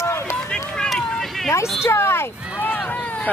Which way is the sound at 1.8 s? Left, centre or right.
Left.